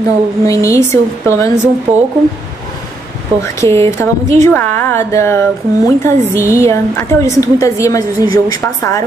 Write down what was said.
No início, pelo menos um pouco, porque eu tava muito enjoada, com muita azia. Até hoje eu sinto muita azia, mas os enjoos passaram.